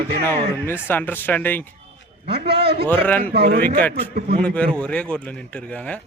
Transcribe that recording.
பார்த்தீங்கன்னா ஒரு miss understanding. ஒரு ரன் ஒரு விக்கெட். மூணு பேரும் ஒரே கோட்டில் நின்றுட்டு இருக்காங்க.